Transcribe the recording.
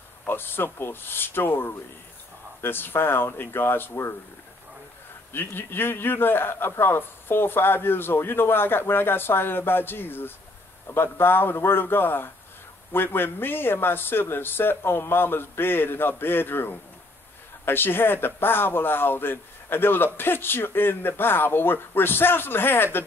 A simple story that's found in God's Word. You know, I'm probably 4 or 5 years old. You know when I got excited about Jesus, about the Bible and the Word of God? When me and my siblings sat on Mama's bed in her bedroom, and she had the Bible out, and there was a picture in the Bible where Samson had the